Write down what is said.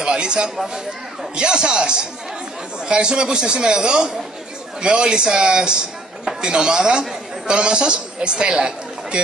Βαλίτσα. Γεια σας! Ευχαριστούμε που είστε σήμερα εδώ με όλη σας την ομάδα. Το όνομά σας; Εστέλα.